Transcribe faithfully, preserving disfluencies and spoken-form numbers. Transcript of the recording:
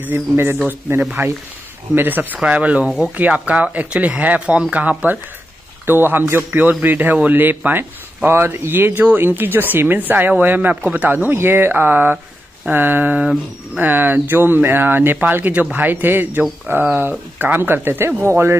मेरे दोस्त, मेरे भाई, मेरे सब्सक्राइबर लोगों को कि आपका एक्चुअली है फॉर्म कहाँ पर, तो हम जो प्योर ब्रीड है वो ले पाएँ। और ये जो इनकी जो सीमेंस आया हुआ है, मैं आपको बता दूं, ये आ, आ, आ, जो नेपाल के जो भाई थे जो आ, काम करते थे वो ऑलरेडी।